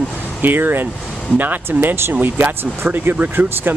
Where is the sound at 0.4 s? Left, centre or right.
Right.